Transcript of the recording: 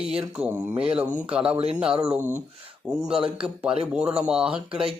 ஈர்க்கும். மேலும் கடவுளின் அருளும் உங்களுக்கு பரிபூர்ணமாக கிடைக்கும்.